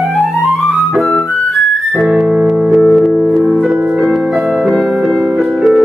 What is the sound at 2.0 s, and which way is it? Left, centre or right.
Music, centre.